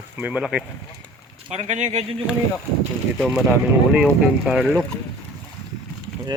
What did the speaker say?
May malaki. Parang ganyan ganyan yung kanina. Dito maraming huli yung King Carlo. Ayan.